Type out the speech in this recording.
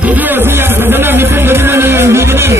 Video si ꯌꯥꯝ ꯐꯖꯅ ꯃꯤꯄꯨꯝ ꯈꯨꯗꯤꯡꯃꯛꯅ ꯌꯦꯡꯕꯤꯒꯅꯤ꯫